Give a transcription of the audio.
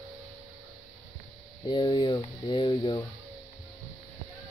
There we go. There we go.